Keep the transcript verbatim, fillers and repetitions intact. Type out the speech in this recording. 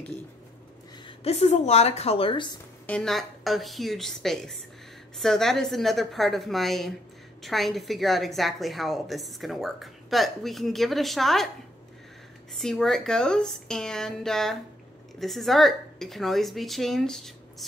This is a lot of colors and not a huge space. So that is another part of my trying to figure out exactly how all this is gonna work. But we can give it a shot, see where it goes, and uh, this is art. It can always be changed.